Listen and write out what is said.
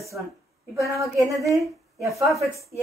1. இப்போ நமக்கு என்னது? F of X.